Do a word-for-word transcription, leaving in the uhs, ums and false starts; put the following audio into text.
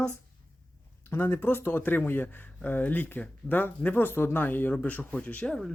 Нас вона не просто отримує е, ліки, да? Не просто одна і роби, що хочеш. Я